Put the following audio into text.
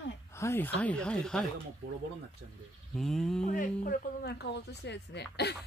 はいはいはいはい。あれがもうボロボロになっちゃうんで。これこの前買おうとしたやつね。